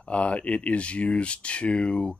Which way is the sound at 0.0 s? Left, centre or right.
Left.